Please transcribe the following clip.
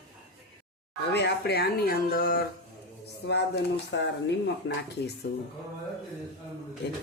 હવે આપણે આની અંદર સ્વાદ અનુસાર નિમક નાખીશું. એક.